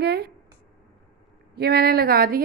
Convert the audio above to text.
ये मैंने लगा दी।